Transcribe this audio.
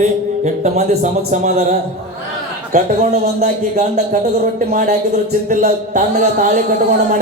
ಎಷ್ಟು ಮಂದಿ ಸಮಕ್ ಸಮಾಧಾರ. ಕಟ್ಕೊಂಡು ಬಂದಾಕಿ ಗಂಡ ಕಟಕ ರೊಟ್ಟಿ ಮಾಡಿ ಹಾಕಿದ್ರು ಚಿಂತಿಲ್ಲ, ತಣ್ಣಗ ತಾಳಿ ಕಟ್ಕೊಂಡು ಮನೆ.